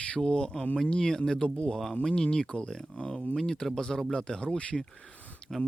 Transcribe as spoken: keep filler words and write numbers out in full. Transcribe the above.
Що е, мені не до Бога, мені ніколи, е, мені треба заробляти гроші.